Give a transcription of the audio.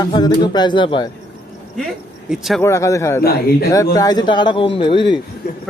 রাখা যাতে কেউ প্রাইজ না পায়। কি? ইচ্ছা করে রাখা যায় খেলাটা। না, এটা কি বলতো? প্রাইজের টাকাটা কমবে, বুঝলি?